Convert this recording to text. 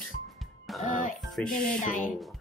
Fish They will die.